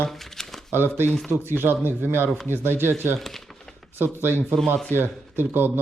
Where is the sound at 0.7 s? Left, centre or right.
Right.